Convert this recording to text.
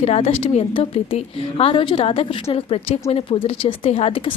రాధాష్టమి ఎంతో ప్రీతి. ఆ రోజు రాధాకృష్ణులకు ప్రత్యేకమైన పూజలు చేస్తే ఆర్థిక